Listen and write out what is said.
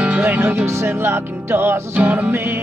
There ain't no use in locking doors, that's what I mean.